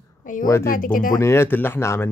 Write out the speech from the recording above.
أيوه. وادي بعد كده البونبونيات اللي إحنا عملناها.